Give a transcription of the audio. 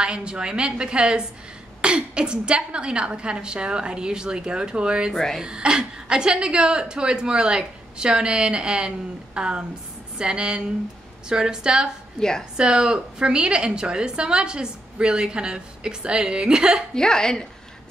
Enjoyment, because it's definitely not the kind of show I'd usually go towards. Right. I tend to go towards more like shonen and seinen sort of stuff. Yeah. So for me to enjoy this so much is really kind of exciting. Yeah, and